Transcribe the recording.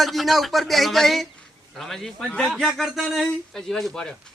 જીના ઉપર બેસી જાય. રમાજી. પણ જગ્યા કરતા નહીં. એ જીવાજી ઉભા રહ્યો.